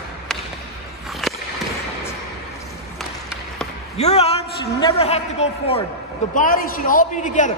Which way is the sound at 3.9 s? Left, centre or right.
Centre.